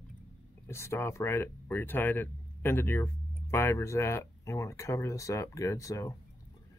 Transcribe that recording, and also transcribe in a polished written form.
Just stop right at where you tied it, ended your fibers at. You want to cover this up good so.